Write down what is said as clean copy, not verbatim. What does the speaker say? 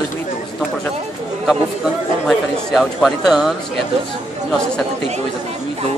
2012. Então o projeto acabou ficando com um referencial de 40 anos, que é de 1972 a 2012.